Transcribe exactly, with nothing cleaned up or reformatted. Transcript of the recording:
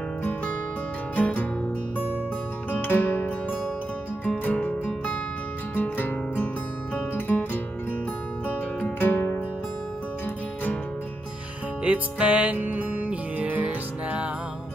It's been years now.